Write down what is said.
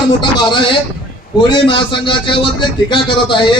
मोठा भार आहे. कोळी महासंघाच्या वर ते टीका करत आहे.